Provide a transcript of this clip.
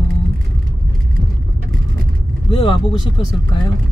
왜 와보고 싶었을까요?